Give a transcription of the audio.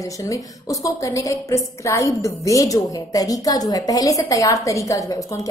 में उसको करने का एक प्रिस्क्राइब्ड वे जो है, तरीका जो है, पहले से तैयार तरीका जो है, उसको हम क्या